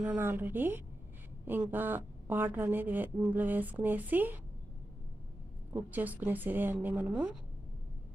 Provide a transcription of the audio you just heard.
Already. ఇంకా water అనేది ఇందులో వేసుకునేసి కుక్ చేసుకునేసేదే అండి మనము.